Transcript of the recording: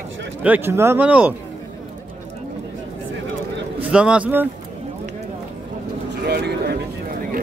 Kimdan mana u? Sizdan emasmi?